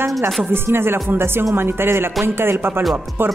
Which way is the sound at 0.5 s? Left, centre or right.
Right.